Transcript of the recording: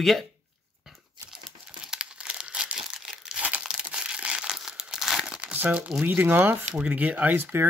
We get. So leading off, we're going to get Ice Barrier.